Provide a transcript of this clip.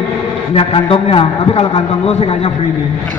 Lihat kantongnya. Tapi kalau kantong lo sih kayaknya free nih.